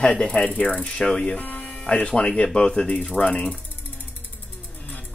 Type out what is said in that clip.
Head to head here and show you. I just want to get both of these running.